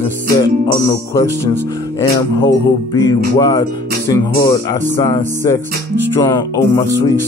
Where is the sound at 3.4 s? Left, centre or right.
Centre.